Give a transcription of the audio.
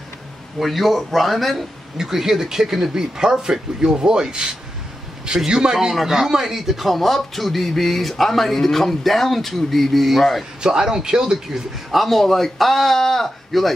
When you're rhyming, you could hear the kick and the beat perfect with your voice. So you might need to come up 2 dBs. I might need to come down 2 dBs. Right. So I don't kill the kids. I'm all like, ah. You're like,